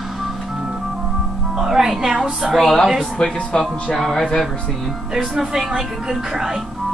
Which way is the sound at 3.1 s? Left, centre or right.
Centre.